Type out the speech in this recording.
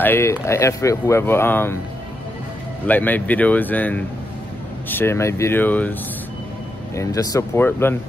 I effort whoever like my videos and share my videos and just support, blood.